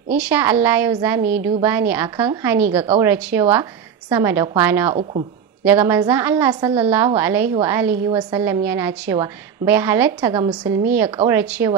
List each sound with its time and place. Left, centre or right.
0.1 s a woman's voice: centre